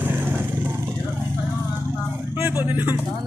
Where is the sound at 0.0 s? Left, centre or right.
Right.